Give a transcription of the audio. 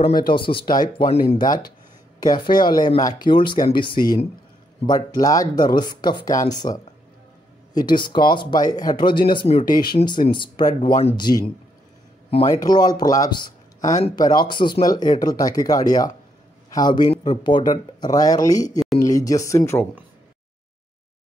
Neurofibromatosis type 1 in that cafe au lait macules can be seen but lack the risk of cancer. It is caused by heterogeneous mutations in SPRED1 gene. Mitral valve prolapse and paroxysmal atrial tachycardia have been reported rarely in Legius syndrome.